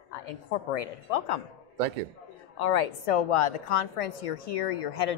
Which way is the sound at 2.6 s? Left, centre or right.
Left.